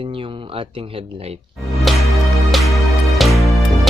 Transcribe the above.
Yung ating headlight.